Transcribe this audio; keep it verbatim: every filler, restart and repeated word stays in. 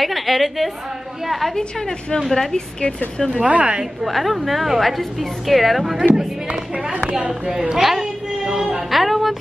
Are you gonna edit this? Yeah, I be trying to film, but I be scared to film in front of people. I don't know. I just be scared. I don't want people. I, I don't want.